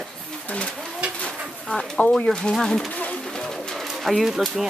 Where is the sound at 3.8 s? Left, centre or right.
Centre.